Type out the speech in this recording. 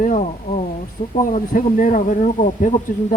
섞어가지고 세금 내라 그래놓고 100억 준다.